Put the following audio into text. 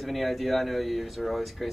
Have any idea? I know yours are always crazy.